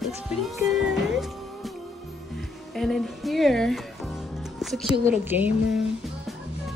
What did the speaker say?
Looks pretty good. And in here, it's a cute little game room.